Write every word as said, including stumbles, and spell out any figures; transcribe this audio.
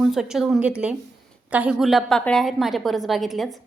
स्वच्छ धुवून घेतले. काही गुलाब पाकळ्या आहेत माझ्या परसबागेतल्याच.